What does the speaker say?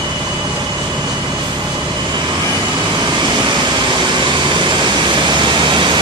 (no speech)